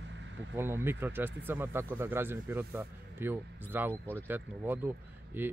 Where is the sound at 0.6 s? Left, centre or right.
Centre.